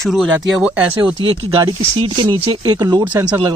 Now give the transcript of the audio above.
शुरू हो जाती है। वो ऐसे होती है कि गाड़ी की सीट के नीचे एक लोड सेंसर लगा।